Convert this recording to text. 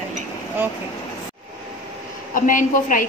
Okay. अब मैं इनको फ्राई।